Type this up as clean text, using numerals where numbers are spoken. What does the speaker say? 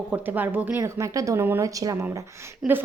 করতে পারবো কিনা, এরকম একটা দোনমনে ছিলাম আমরা। কিন্তু।